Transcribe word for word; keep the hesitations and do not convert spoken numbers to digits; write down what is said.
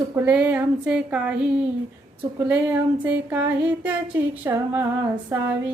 चुकले आमचे काही, चुकले आमचे काही, त्याची क्षमा असावी.